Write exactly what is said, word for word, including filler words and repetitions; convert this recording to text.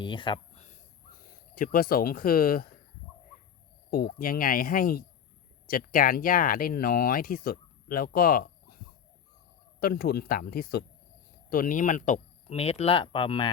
นี้ครับ จุดประสงค์คือ ปลูกยังไงให้ จัดการหญ้าได้น้อยที่สุด แล้วก็ ต้นทุนต่ำที่สุด ตัวนี้มันตกเมตรละประมาณ